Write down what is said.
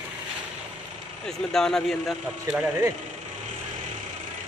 इसमें दाना भी अंदर अच्छे लगा है।